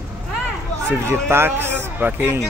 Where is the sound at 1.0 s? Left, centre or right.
Right.